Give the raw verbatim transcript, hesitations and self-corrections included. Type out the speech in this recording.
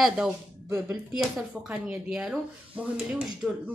هذا بالبياسه الفوقانيه ديالو. مهم اللي وجدوا.